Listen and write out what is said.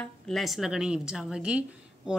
Less लगनी जावेगी। और।